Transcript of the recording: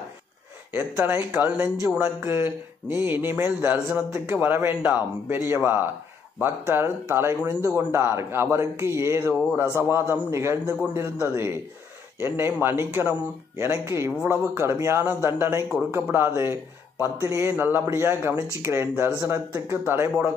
எத்தனை கல் நெஞ்சு உனக்கு! நீ இனிமேல் தரிசனத்துக்கு வரவேண்டாம் பெரியவா. பக்தர் தலைகுனிந்து கொண்டார். அவருக்கு ஏதோ ரசவாதம் நிகழ்ந்து கொண்டிருந்தது. என்னை மன்னிக்கணும், எனக்கு இவ்வளவு கடுமையான தண்டனை கொடுக்கப்படாது. பத்தினியை நல்லபடியாக கவனிச்சுக்கிறேன். தரிசனத்துக்கு தடை போட.